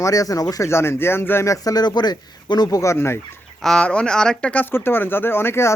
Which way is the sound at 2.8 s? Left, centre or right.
Left.